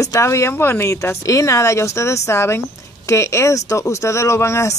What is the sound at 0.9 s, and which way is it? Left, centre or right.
Speech, left.